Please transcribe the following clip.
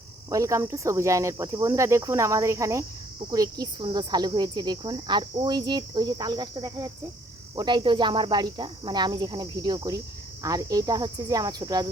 Welcome to সবুজায়নের পথে। বন্ধুরা দেখুন আমাদের এখানে পুকুরে কি সুন্দর শালুক হয়েছে দেখুন। আর ওই যে তাল গাছটা দেখা যাচ্ছে, ওটাই তো যে আমার বাড়িটা, মানে আমি যেখানে ভিডিও করি। আর এইটা হচ্ছে যে আমার ছোটো দাদু।